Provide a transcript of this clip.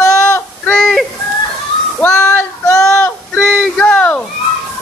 2, 3! 1, 2, 3, go!